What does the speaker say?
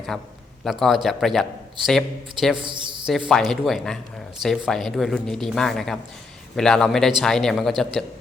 ครับ แล้วก็จะประหยัด save ไฟให้ด้วยนะ save ไฟให้ด้วยรุ่นนี้ดีมากนะครับ เวลาเราไม่ได้ใช้เนี่ยมันก็จะ